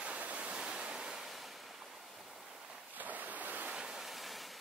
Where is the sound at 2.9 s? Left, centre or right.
Right.